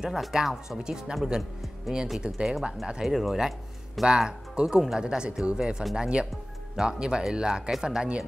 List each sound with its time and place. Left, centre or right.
0.0 s speech: centre